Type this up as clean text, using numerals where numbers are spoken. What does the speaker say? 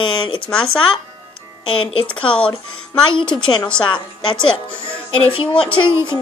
And it's my site, and it's called My YouTube Channel Site. That's it. And if you want to, you can.